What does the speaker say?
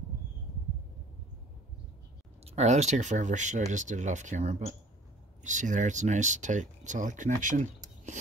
All right, that was taking forever, so I just did it off camera, but you see there, it's a nice, tight, solid connection.